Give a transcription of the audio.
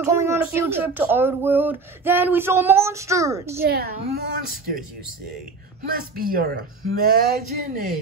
Going on a field trip to Art World, then we saw monsters. Yeah. Monsters, you say? Must be your imagination.